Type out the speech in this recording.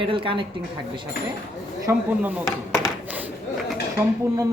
Pedal connecting থাকবে সাথে, সম্পূর্ণ নতুন, সম্পূর্ণ।